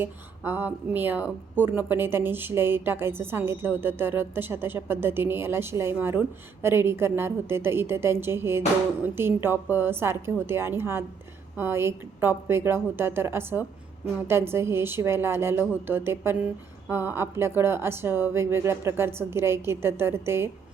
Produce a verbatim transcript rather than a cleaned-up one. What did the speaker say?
मी पूर्णपणे त्यांनी शिलाई टाकायचं सांगितलं होतं, तर तशा तशा पद्धतीने याला शिलाई मारून रेडी करणार होते. तर इथं त्यांचे हे दोन तीन टॉप सारखे होते आणि हा एक टॉप वेगळा होता. तर असं त्यांचं हे शिवायला आलेलं होतं. ते पण आपल्याकडं असं वेगवेगळ्या प्रकारचं गिऱ्हाईक येतं, तर ते.